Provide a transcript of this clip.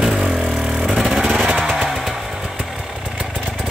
(no speech)